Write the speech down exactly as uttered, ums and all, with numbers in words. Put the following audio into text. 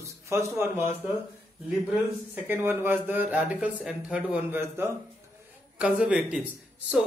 First one was the liberals, second one was the radicals, and third one was the conservatives. So